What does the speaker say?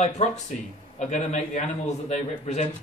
By proxy are going to make the animals that they represent.